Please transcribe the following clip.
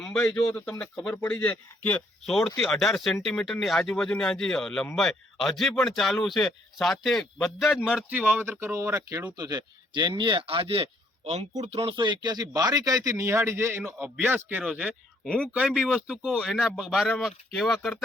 લંબાઈ જુઓ તો તમને ખબર પડી જાય કે 16થી 18 સેન્ટીમીટરની આજુબાજુની આજે લંબાઈ હજી પણ ચાલુ છે. સાથે બધા જ મરચી વાવેતર કરવાવાળા ખેડૂતો છે, જેને આજે અંકુર 381 બારીકાઈથી નિહાળી છે, એનો અભ્યાસ કર્યો છે. હું કઈ બી વસ્તુ કહું એના બારામાં કહેવા કરતા.